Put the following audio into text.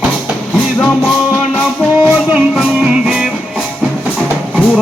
இதமான போதும் தந்தீர்.